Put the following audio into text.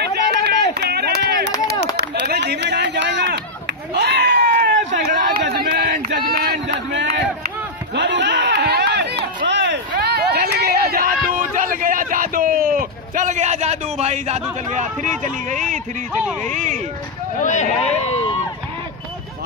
अरे धीमे डाल जाएगा। तगड़ा judgement judgement judgement. चल गया जादू, चल गया जादू, चल गया जादू भाई, जादू चल गया। थ्री चली गई, थ्री चली गई।